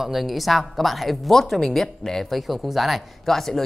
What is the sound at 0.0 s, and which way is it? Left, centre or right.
A man's voice, centre.